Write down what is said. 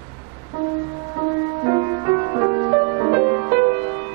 (no speech)